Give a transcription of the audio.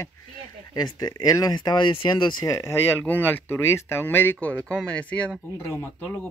Él nos estaba diciendo si hay algún altruista, un médico, ¿cómo me decía, don? Un reumatólogo.